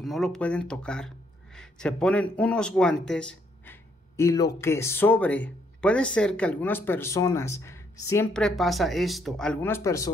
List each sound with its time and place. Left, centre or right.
0.0 s speech: centre